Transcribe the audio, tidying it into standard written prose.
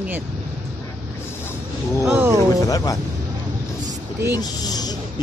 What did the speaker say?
It. Oh, get a whiff of that one. Stinks.